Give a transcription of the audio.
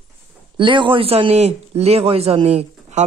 Leroy Sané, Leroy Sané.